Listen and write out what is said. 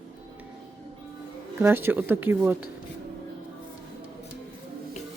Краще отакий от.